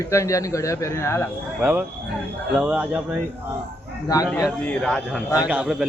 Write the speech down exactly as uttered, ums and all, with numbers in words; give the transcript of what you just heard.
ઇન્ડિયાની ઘડિયાળ પહેરીને આયા લાગે. બરાબર, એટલે હવે આજે આપણે આ- નડિયાદની રાજહંસ. કારણ કે આપણે.